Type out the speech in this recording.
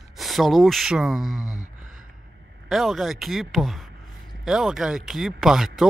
Solution. Evo ga ekipo, evo ga ekipa, to.